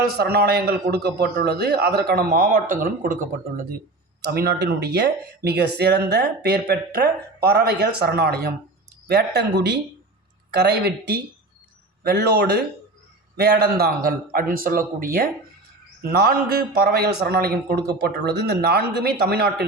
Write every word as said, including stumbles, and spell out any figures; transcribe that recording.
சரணாலயங்கள் கொடுக்கப்பட்டுள்ளது. அதற்கான மாவட்டங்களும் கொடுக்கப்பட்டுள்ளது. தமிழ்நாட்டினுடைய மிக சிறந்த பேர் பெற்ற பறவைகள் சரணாலயம் வேட்டங்குடி, கரைவெட்டி, வெள்ளோடு, வேடந்தாங்கல் அப்படின்னு சொல்லக்கூடிய நான்கு பறவைகள் சரணாலயம் கொடுக்கப்பட்டுள்ளது. இந்த நான்குமே தமிழ்நாட்டில்.